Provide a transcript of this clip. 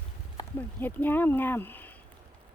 เบิ่งเห็ดงามงาม